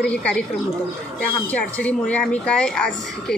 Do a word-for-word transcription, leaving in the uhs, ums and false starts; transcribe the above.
हे कार्यक्रम होता, त्या आमच्या अडचणीमुळे आम्ही काय आज केले.